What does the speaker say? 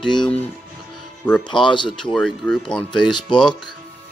Doom Repository group on Facebook.